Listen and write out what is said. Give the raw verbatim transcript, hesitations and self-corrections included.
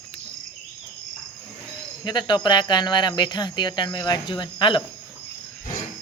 જો તો ટોપરા કાનવાળા બેઠા હતી અટાણ મેં વાટ જોવાની. હાલો.